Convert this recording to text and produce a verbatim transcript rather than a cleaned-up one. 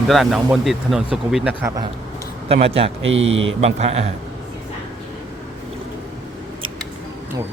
ตลาดหนองมนติดถนนสุขุมวิทนะครับอ่ะถ้ามาจากไอ้บางพระอ่ะ โอ้